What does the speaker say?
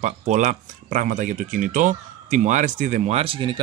πολλά πράγματα για το κινητό, τι μου άρεσε, τι δεν μου άρεσε. Γενικά.